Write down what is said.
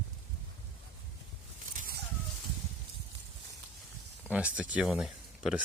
Ось такі вони.